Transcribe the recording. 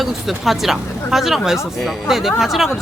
국수 바지락. 바지락 맛있었어. 네네, 바지락으로.